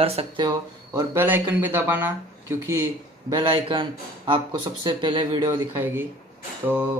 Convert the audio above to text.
कर सकते हो। और बेल आइकन भी दबाना, क्योंकि बेल आइकन आपको सबसे पहले वीडियो दिखाएगी। तो।